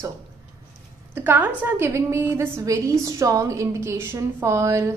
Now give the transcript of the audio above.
So the cards are giving me this very strong indication for